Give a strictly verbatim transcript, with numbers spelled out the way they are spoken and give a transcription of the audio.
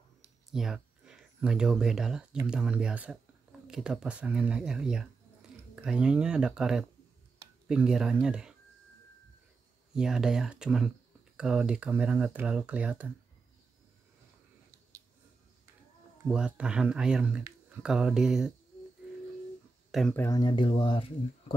Ya nggak jauh beda lah jam tangan biasa. Kita pasangin lagi, eh, ya kayaknya ini ada karet pinggirannya deh. Ya ada ya, cuman kalau di kamera nggak terlalu kelihatan. Buat tahan air mungkin. Kalau di tempelnya di luar.